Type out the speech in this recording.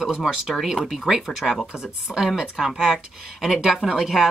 It was more sturdy, it would be great for travel because it's slim, it's compact, and it definitely has